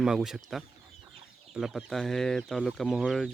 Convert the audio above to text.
मागू शकता. आपला पत्ता आहे तालुका मोहोळ.